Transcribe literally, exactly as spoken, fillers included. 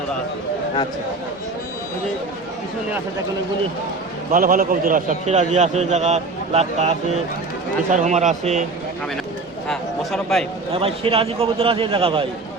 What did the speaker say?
আচ্ছা। ওই যে পিছনে আছে দেখেন, ওইগুলি ভালো ভালো কবুতর আছে সব। সিরাজি আছে ওই জায়গা, লাক্কা আছে, বিশার হোমার আছে। হ্যাঁ মোশাররফ ভাই। হ্যাঁ ভাই, সিরাজি কবুতর আছে এই জায়গা ভাই।